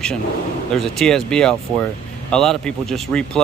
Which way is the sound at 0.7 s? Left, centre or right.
Centre.